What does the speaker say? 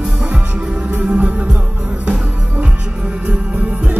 What you gonna do when the love runs out? What you gonna do when the